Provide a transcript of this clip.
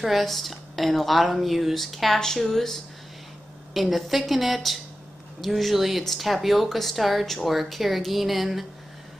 And a lot of them use cashews. And to thicken it, usually it's tapioca starch or carrageenan.